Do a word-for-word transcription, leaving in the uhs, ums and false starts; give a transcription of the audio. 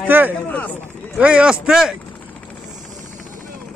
এই আস্তে।